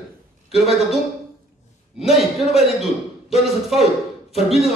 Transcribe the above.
Kunnen wij dat doen? Nee, kunnen wij niet doen. Dan is het fout. Verbieden.